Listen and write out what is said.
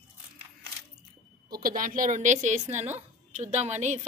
ఒక దాంట్లో రెండేసి వేసినాను, చూద్దామని.